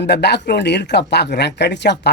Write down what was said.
அந்த பேக்ரவுண்டு இருக்கா பார்க்குறேன், கிடைச்சா.